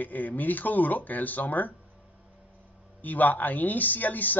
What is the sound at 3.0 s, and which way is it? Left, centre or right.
A man's voice, left.